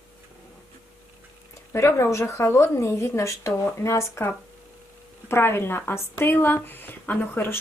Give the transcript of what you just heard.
Но ребра уже холодные, видно, что мяско правильно остыло, оно хорошо.